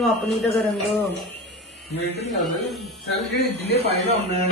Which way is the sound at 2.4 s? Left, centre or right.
Centre.